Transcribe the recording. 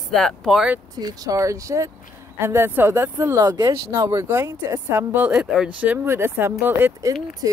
That part to charge it. And then, so that's the luggage. Now we're going to assemble it, or Jim would assemble it into.